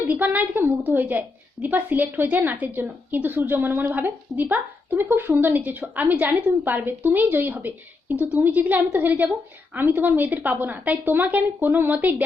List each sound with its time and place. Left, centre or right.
0.1 s a woman's voice: centre